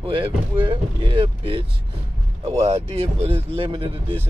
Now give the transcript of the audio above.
Everywhere. Yeah, bitch. That's what I did for this limited edition.